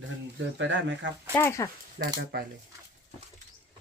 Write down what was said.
เดินไปได้ไหมครับ ได้ค่ะ ได้ก็ไปเลย